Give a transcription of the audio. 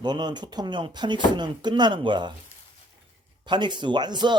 너는 초통령 파닉스는 끝나는 거야. 파닉스 완성!